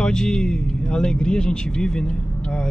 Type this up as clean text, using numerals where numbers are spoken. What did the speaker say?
Só de alegria a gente vive, né?